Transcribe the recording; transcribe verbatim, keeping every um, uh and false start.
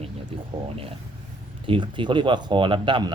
เนี่ยที่คอเนี่ย ที่ที่เขาเรียกว่าคอรัดดั้มนะ